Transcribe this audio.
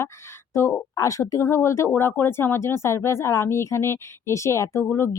তো আর সত্যি কথা বলতে ওরা করেছে আমার জন্য সারপ্রাইজ, আর আমি এখানে এসে এতগুলো।